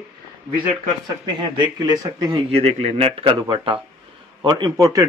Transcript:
Visit कर सकते हैं, देख के ले सकते हैं। ये देख लें नेट का दुपट्टा और इम्पोर्टेड।